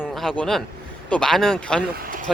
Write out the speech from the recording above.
하고는 또 많은